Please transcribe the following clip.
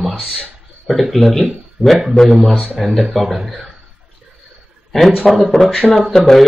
Biomass, particularly wet biomass and the cowdung. And for the production of the